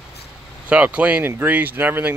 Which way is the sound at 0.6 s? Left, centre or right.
Centre.